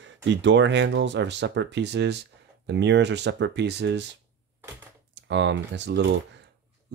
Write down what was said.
The door handles are separate pieces. The mirrors are separate pieces. It's a little